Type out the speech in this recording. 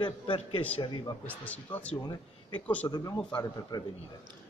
Perché si arriva a questa situazione e cosa dobbiamo fare per prevenire.